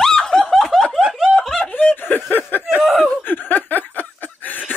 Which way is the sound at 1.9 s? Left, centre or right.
Left.